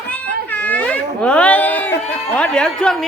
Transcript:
เฮ้ย อ๋อ เดี๋ยวช่วงนี้